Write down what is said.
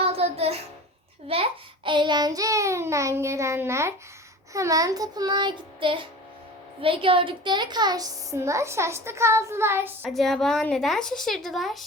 Ağladı ve eğlence yerinden gelenler hemen tapınağa gitti. Ve gördükleri karşısında şaştı kaldılar. Acaba neden şaşırdılar?